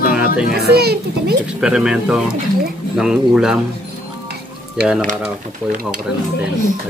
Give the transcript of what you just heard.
Ng ating eksperimento ng ulam. Yan, nakaraos na po yung okra natin.